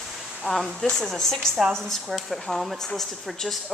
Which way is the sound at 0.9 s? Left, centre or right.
Centre.